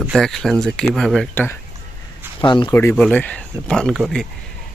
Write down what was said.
দেখলেন যে কিভাবে একটা পানকড়ি বলে, পানকড়ি।